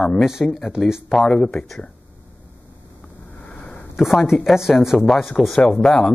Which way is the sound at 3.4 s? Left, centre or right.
Centre.